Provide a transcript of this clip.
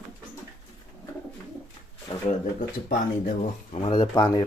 তারপরে এদেরকে হচ্ছে পানি দেবো। আমার যে পানির।